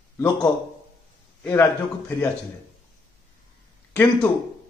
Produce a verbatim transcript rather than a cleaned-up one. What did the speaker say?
ଲୋକ ଏ ରାଜ୍ୟକୁ ଫେରି ଆସିଲେ। କିନ୍ତୁ।